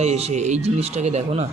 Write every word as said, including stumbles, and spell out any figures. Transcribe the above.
এসে এই জিনিসটাকে দেখো না।